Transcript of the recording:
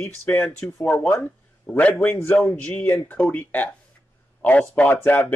Leafs Fan 241, Red Wing Zone G, and Cody F. All spots have been